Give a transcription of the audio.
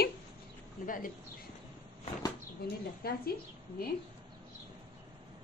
أنا بقلب البونيلا بتاعتي اهي.